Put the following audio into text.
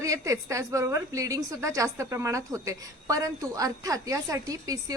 येतेच, त्याचबरोबर ब्लिडिंग सुद्धा जास्त प्रमाणात होते. परंतु अर्थात यासाठी PCO.